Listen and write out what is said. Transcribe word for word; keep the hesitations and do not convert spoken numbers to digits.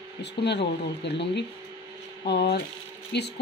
इसको मैं role role कर लूँगी और इसको।